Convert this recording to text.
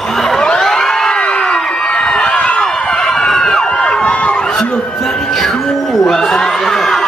You are very cool.